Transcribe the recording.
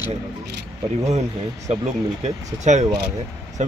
परिवहन है, सब लोग मिलकर, शिक्षा विभाग है, सब।